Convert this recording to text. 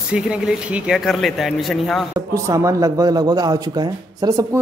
सीखने के लिए ठीक है, कर लेते हैं एडमिशन। यहाँ सब कुछ सामान लगभग लगभग आ चुका है सर, सबको।